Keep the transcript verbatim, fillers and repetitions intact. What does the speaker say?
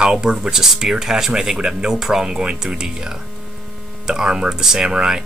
Halberd, which is a spear attachment, I think would have no problem going through the uh, the armor of the samurai.